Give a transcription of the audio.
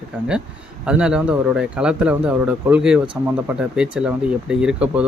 இருக்காங்க. அதனால வந்து அவருடைய களத்தில் வந்து அவரோட கொள்கை சம்மந்தப்பட்ட பேச்சில் வந்து எப்படி இருக்க போதும்.